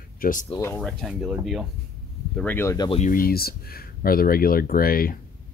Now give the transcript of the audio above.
Just the little rectangular deal. The regular WEs are the regular gray.